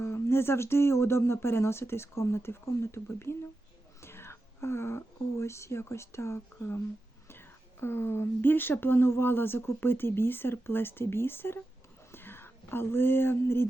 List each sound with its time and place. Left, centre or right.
0.0 s speech: left